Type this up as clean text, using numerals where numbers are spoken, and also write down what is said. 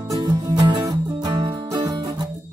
(no speech)